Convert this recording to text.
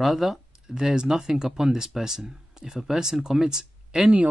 Rather, there is nothing upon this person. If a person commits any